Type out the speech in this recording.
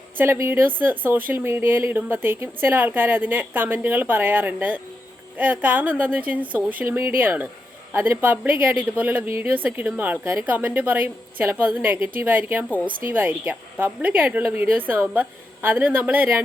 ചില videos social മീഡിയയിൽ ഇടുമ്പോഴത്തേക്കും ചില ആൾക്കാർ അതിനെ കമൻറ്റുകൾ പറയാറുണ്ട്. കാരണം എന്താണെന്ന് വെച്ച് കഴിഞ്ഞാൽ സോഷ്യൽ മീഡിയ ആണ്, അതിൽ പബ്ലിക്കായിട്ട് ഇതുപോലുള്ള വീഡിയോസൊക്കെ ഇടുമ്പോൾ ആൾക്കാർ കമൻറ്റ് പറയും. ചിലപ്പോൾ അത് നെഗറ്റീവായിരിക്കാം, പോസിറ്റീവായിരിക്കാം. പബ്ലിക്കായിട്ടുള്ള വീഡിയോസ് ആകുമ്പോൾ അതിന് നമ്മൾ